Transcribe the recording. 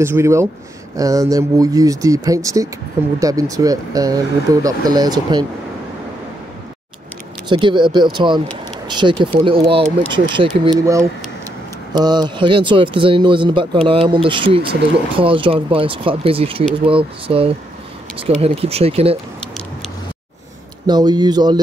This really well, and then we'll use the Paintstik and we'll dab into it and we'll build up the layers of paint. So give it a bit of time, shake it for a little while, make sure it's shaking really well. Again, sorry if there's any noise in the background, I am on the street, so there's a lot of cars driving by. It's quite a busy street as well, so let's go ahead and keep shaking it. Now we use our